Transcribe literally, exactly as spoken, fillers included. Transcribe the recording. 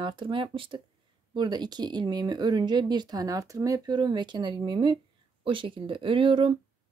Artırma yapmıştık. Burada iki ilmeğimi örünce bir tane artırma yapıyorum ve kenar ilmeğimi o şekilde örüyorum.